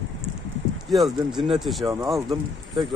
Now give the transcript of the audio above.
Geldim, ziynet eşyamı aldım. Tekrar.